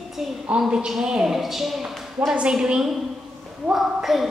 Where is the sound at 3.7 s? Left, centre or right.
Centre.